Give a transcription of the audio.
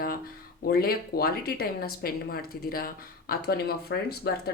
ಒಳ್ಳೆಯ ಕ್ವಾಲಿಟಿ ಟೈಮ್ನ ಸ್ಪೆಂಡ್ ಮಾಡ್ತಿದ್ದೀರಾ, ಅಥವಾ ನಿಮ್ಮ ಫ್ರೆಂಡ್ಸ್.